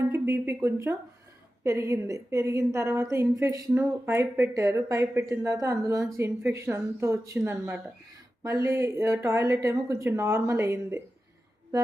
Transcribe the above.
BP కొంచెం పెరిగింది. పెరిగిన తర్వాత ఇన్ఫెక్షను పైప్ పెట్టారు. పైప్ పెట్టిన తర్వాత అందులోంచి ఇన్ఫెక్షన్ అంతా వచ్చిందనమాట. మళ్ళీ టాయిలెట్ ఏమో కొంచెం నార్మల్ అయ్యింది.